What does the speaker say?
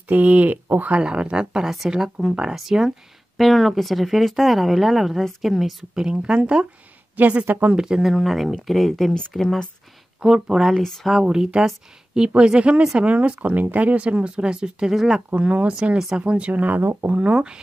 Ojalá, ¿verdad? Para hacer la comparación. Pero en lo que se refiere a esta de Arabela, la verdad es que me súper encanta. Ya se está convirtiendo en una de mis cremas corporales favoritas. Y pues déjenme saber en los comentarios, hermosuras, si ustedes la conocen, les ha funcionado o no.